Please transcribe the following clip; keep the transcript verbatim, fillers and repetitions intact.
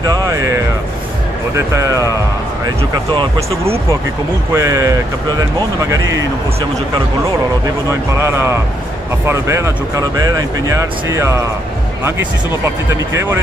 E ho detto ai giocatori, a questo gruppo, che comunque campione del mondo magari non possiamo giocare con loro, loro devono imparare a, a fare bene, a giocare bene, a impegnarsi, a, anche se sono partite amichevoli.